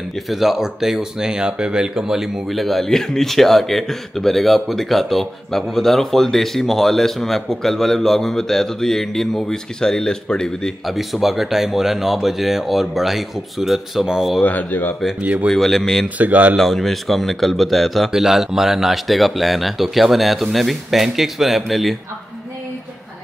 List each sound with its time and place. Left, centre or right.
0.3 s speech: centre
10.9 s speech: centre
14.4 s speech: left
15.5 s speech: centre
16.2 s speech: right
16.5 s speech: centre